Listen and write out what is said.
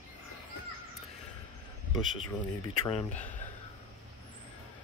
Bushes really need to be trimmed.